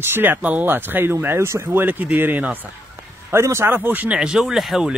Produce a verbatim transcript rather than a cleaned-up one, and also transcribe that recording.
هادشي اللي عطا الله. تخيلوا معايا وشو حواله كي دايرين اصاحبي. هادي ما تعرفوا واش نعجة ولا حوله.